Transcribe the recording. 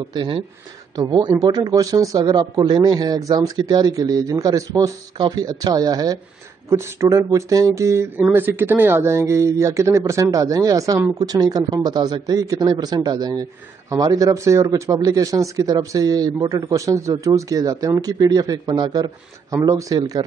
होते हैं। तो वो इंपॉर्टेंट क्वेश्चंस अगर आपको लेने हैं एग्जाम्स की तैयारी के लिए, जिनका रिस्पॉन्स काफ़ी अच्छा आया है। कुछ स्टूडेंट पूछते हैं कि इनमें से कितने आ जाएंगे या कितने परसेंट आ जाएंगे, ऐसा हम कुछ नहीं कंफर्म बता सकते कि कितने परसेंट आ जाएंगे। हमारी तरफ से और कुछ पब्लिकेशंस की तरफ से ये इंपॉर्टेंट क्वेश्चंस जो चूज़ किए जाते हैं उनकी PDF एक बनाकर हम लोग सेल कर।